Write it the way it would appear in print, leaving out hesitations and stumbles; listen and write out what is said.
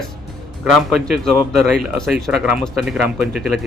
ग्रामपंचायत जबाबदार राहील, असा इशारा ग्रामस्थांनी ग्रामपंचायतीला दिला.